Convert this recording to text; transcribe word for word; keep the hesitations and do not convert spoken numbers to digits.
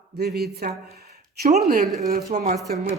Дивіться. Чорний е, фломастер ми